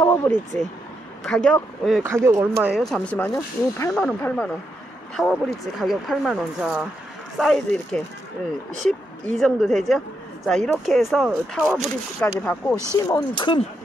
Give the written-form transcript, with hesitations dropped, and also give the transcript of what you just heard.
타워브릿지 가격, 예, 가격 얼마예요? 잠시만요. 이거 8만원, 8만원. 타워브릿지 가격 8만원. 자, 사이즈 이렇게 12 정도 되죠? 자, 이렇게 해서 타워브릿지까지 받고 시몬금.